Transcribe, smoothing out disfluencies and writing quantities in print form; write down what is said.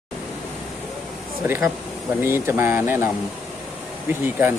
สวัสดีครับ วันนี้จะมาแนะนำ วิธีการ